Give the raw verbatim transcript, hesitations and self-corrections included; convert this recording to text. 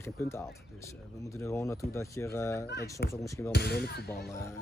Geen punten haalt. Dus uh, we moeten er gewoon naartoe dat je, uh, dat je soms ook misschien wel met lelijk voetbal uh,